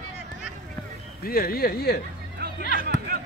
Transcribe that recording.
Hier, hier, hier.